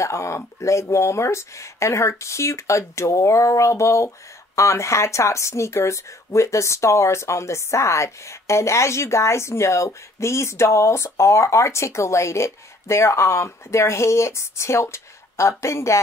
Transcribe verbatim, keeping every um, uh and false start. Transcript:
Um, leg warmers, and her cute, adorable um, high top sneakers with the stars on the side. And as you guys know, these dolls are articulated. Their um their heads tilt up and down.